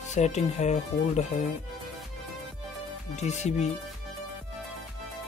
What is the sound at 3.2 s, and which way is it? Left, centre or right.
Speech, left.